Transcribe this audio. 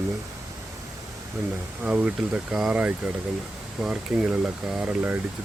എന്താ ആ വീട്ടിലത്തെ കാറായി കിടക്കുന്ന പാർക്കിങ്ങിലുള്ള കാറെല്ലാം അടിച്ച്.